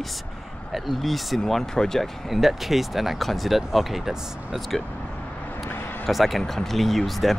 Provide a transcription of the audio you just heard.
At least in one project. In that case, then I considered, okay, that's good, because I can continue use them.